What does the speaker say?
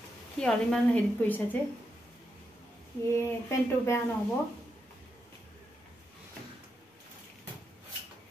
কি হ'ল, ইমান হেৰিত পৰিছা যে? ইয়ে, পেণ্টটো বেয়া নহ'ব?